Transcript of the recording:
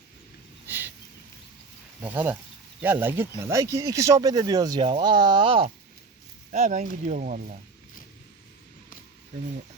Bak hele. Gel la gitme la. İki sohbet ediyoruz ya. Aa. Hemen gidiyorum valla. Seni.